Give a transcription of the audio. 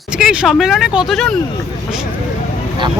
আজকে এই সম্মেলনে কতজন?